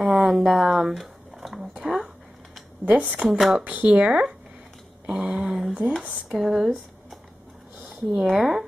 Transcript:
And okay, this can go up here, and this goes here.